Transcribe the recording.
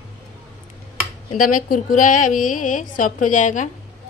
एकदम एक कुरकुरा है, अभी ये सॉफ्ट हो जाएगा।